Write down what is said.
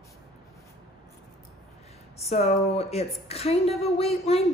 So it's kind of a weight line.